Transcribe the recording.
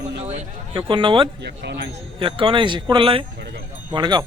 89 51 80. कुठला आहे? वडगाव.